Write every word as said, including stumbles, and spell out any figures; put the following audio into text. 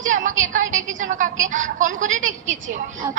যে আমাকে একাই ডেকেছে না কাকে ফোন করে ডেকেছে।